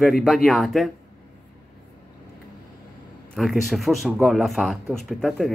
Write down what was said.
Bagnate, anche se forse un gol l'ha fatto. Aspettate.